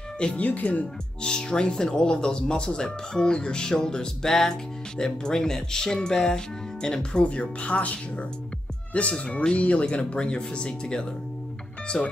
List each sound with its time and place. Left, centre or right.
0.4 s speech: left
1.2 s speech: centre